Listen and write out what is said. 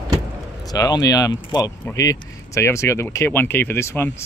So on the, well, we're here. So you obviously got the one key for this one.